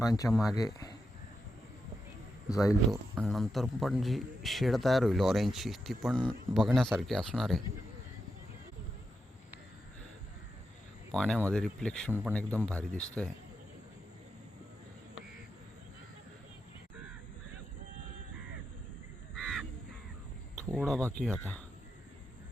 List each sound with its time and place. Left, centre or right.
0.0 s speech: centre
2.5 s speech: centre
3.2 s speech: centre
11.1 s speech: centre
20.7 s speech: centre